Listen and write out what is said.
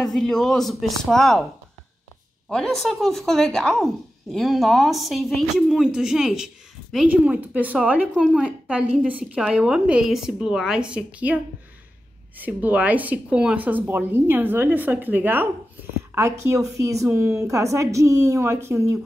Maravilhoso, pessoal. Olha só como ficou legal. Nossa, e vende muito, gente. Vende muito, pessoal. Olha como tá lindo esse aqui, ó. Eu amei esse Blue Ice aqui, ó. Esse Blue Ice com essas bolinhas, olha só que legal. Aqui eu fiz um casadinho, aqui um ninho.